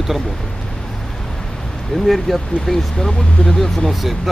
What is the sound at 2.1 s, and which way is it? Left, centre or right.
Speech, centre.